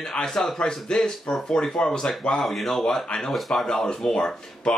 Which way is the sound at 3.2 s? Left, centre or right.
Centre.